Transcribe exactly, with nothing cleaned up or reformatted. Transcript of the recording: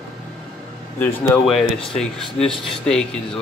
There's no way this steak, this steak is.